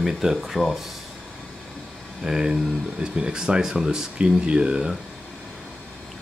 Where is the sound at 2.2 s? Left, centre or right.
Centre.